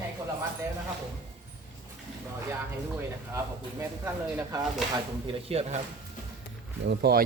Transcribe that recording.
ให้คนละมัดแล้วนะครับผม รอยาให้ด้วยนะครับขอบคุณแม่ทุกท่านเลยนะครับเดี๋ยวพาชมทีละเชือกนะครับ เดี๋ยวคุณพ่อ